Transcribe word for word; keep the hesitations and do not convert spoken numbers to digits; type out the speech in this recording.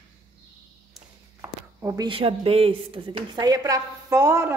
Ô, bicha besta, você tem que sair pra fora.